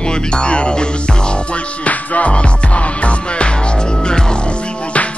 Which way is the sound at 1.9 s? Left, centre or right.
Left.